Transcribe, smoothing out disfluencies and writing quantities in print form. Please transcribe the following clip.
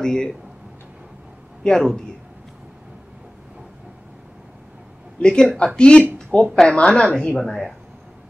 दिए या रो दिए, लेकिन अतीत को पैमाना नहीं बनाया।